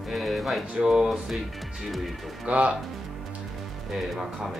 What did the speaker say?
まあ一応スイッチ類とか、まあカメ